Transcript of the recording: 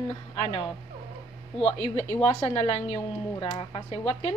Ano, iwasan na lang yung mura kasi what can